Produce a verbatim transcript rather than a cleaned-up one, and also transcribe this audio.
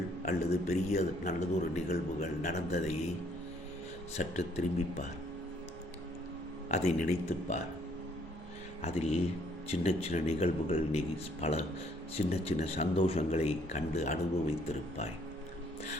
அல்லது பெரிய நல்லதொரு நிகழ்வுகள் நடந்ததை சற்று திரும்பிப்பார், அதை நினைத்துப்பார். அதில் சின்ன சின்ன நிகழ்வுகள் நீ பல சின்ன சின்ன சந்தோஷங்களை கண்டு அனுபவித்திருப்பாய்.